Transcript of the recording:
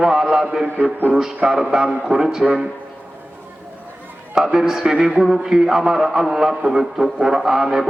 ওয়ালাদেরকে পুরস্কার দান করেছেন, তাদের শ্রেণীগুলো কি আমার আল্লাহ পবিত্র কোরআনে।